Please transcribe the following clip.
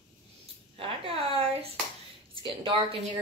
Hi guys. It's getting dark in here.